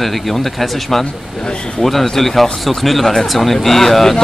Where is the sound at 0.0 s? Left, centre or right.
Centre.